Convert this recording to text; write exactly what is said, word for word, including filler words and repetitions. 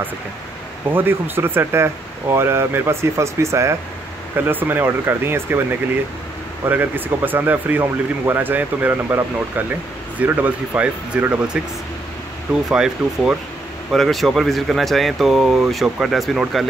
सकें। बहुत ही खूबसूरत सेट है और मेरे पास ये फ़र्स्ट पीस आया है। कलर्स तो मैंने ऑर्डर कर दिए हैं इसके बनने के लिए। और अगर किसी को पसंद है, free home delivery मंगवाना चाहें तो मेरा नंबर आप नोट कर लें, zero double three five zero double six two five two four. और अगर शॉप पर विज़िट करना चाहें तो शॉप का एड्रेस भी नोट कर लें।